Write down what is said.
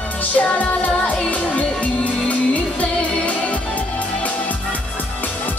Sha-la-la in the evening.